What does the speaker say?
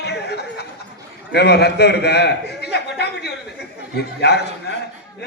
ஏமா ரத்தம் வருதா? இல்ல, கொட்டாம்பட்டி வருது. யார சொன்ன?